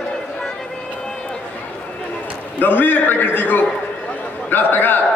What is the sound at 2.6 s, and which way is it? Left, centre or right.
A man's voice, left.